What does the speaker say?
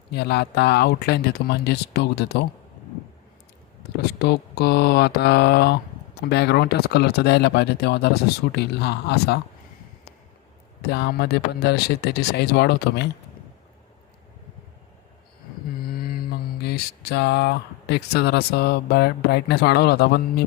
याला आता आउटलाईन देतो, म्हणजे स्टोक देतो. तर स्टोक आता बॅकग्राऊंडच्याच कलरचा द्यायला पाहिजे, तेव्हा जरासं सूट येईल. हां, असा. त्यामध्ये पण जराशी त्याची साईज वाढवतो मी. मंगेशच्या टेक्स्टचा जरासं ब्राईटनेस वाढवला होता, पण मी.